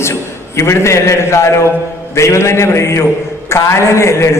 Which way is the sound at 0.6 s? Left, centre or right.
Left.